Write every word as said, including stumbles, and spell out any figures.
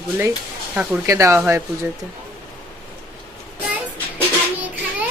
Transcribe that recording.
এগুলোই ঠাকুরকে দেওয়া হয় পুজোতে। আমি এখানে।